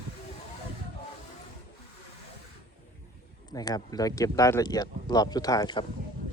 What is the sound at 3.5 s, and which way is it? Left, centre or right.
Speech, centre.